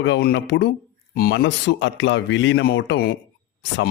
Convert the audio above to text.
ఉన్నప్పుడు మనస్సు అట్లా విలీనమవటం.